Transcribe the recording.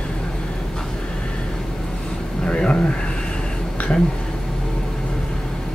There we are. Okay.